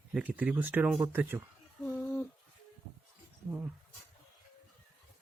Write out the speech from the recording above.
দেখি ত্রিভুজটা রং করতেছো? হুম। হুম।